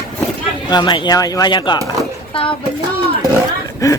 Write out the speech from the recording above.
ว่าใหม่ ว่าหยังเกาะ สตรอเบอรี่